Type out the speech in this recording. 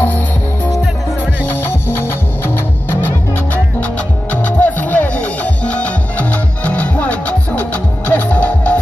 First lady. One, two, let's go.